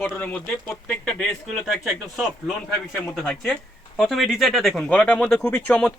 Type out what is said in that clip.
কটনের মধ্যে প্রত্যেকটা ড্রেসগুলো থাকছে একদম সফট লোন ফ্যাব্রিক্সের মধ্যে থাকছে। প্রথমে ডিজাইনটা দেখুন, গলাটার মধ্যে খুবই চমৎকার।